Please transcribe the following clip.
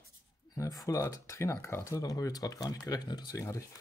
Eine Full Art Trainerkarte, damit habe ich jetzt gerade gar nicht gerechnet, deswegen hatte ich